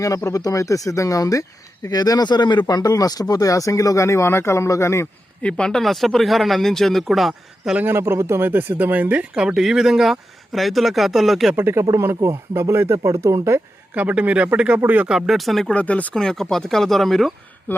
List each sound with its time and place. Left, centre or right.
0.3 s speech: left
5.4 s speech: centre
7.8 s speech: right; by 11.5 s centre
11.5 s speech: right
13.0 s speech: right
13.9 s speech: right
15.0 s speech: centre
15.7 s speech: centre
16.1 s speech: centre
17.7 s speech: left